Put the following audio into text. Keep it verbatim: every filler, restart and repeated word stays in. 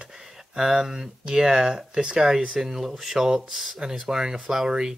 Um, yeah, this guy is in little shorts and is wearing a flowery